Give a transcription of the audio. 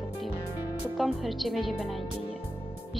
सकते हो। तो कम खर्चे में ये बनाई गई है।